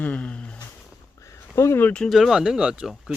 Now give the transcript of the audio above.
고기물 준 지 얼마 안 된 것 같죠?